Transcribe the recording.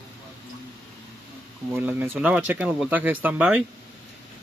Como les mencionaba, chequen los voltajes de standby.